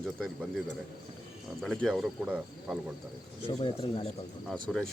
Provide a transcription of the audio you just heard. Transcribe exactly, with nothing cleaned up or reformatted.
ಜೊತೆಯಲ್ಲಿ ಬಂದಿದ್ದಾರೆ. ಆ, ಬೆಳಗ್ಗೆ ಅವರು ಕೂಡ ಪಾಲ್ಗೊಳ್ತಾರೆ. ಶೋಭಾಯಾತ್ರೆ ನಾಳೆ ಪಾಲ್ಗೊಳ್ತಾರೆ. ಆ, ಸುರೇಶ್.